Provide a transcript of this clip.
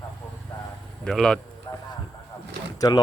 เดี๋ยวเรา จะรอ